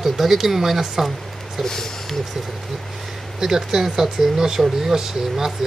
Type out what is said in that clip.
と打撃もマイナス3されて、6点されてね。で、逆転殺の処理をします。